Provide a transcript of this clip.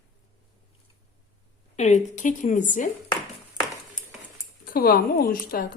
Evet, kekimizin kıvamı oluştu.